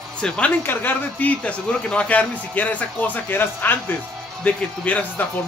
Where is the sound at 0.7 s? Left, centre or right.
Left.